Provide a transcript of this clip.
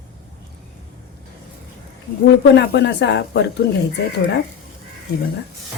गूळ पण आपण असा परतून घ्यायचा आहे थोडा. हे बघा.